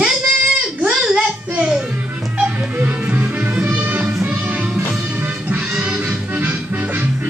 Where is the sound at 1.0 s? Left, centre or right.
Centre.